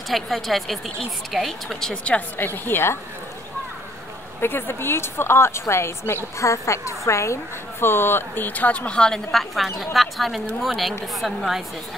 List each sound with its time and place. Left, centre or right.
0.1 s a woman's voice: centre
2.3 s a woman's voice: left
4.4 s a woman's voice: left
6.4 s a woman's voice: left
7.8 s speech: left; by 9.2 s centre
9.3 s a woman's voice: centre